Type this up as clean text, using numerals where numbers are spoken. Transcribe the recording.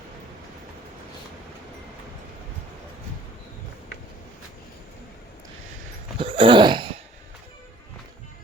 (no speech)